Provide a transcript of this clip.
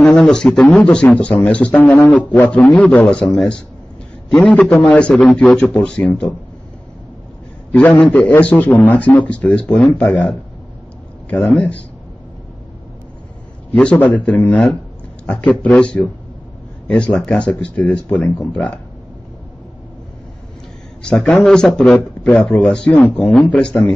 Ganando 7,200 al mes o están ganando $4,000 al mes, tienen que tomar ese 28%. Y realmente eso es lo máximo que ustedes pueden pagar cada mes. Y eso va a determinar a qué precio es la casa que ustedes pueden comprar. Sacando esa preaprobación con un prestamista,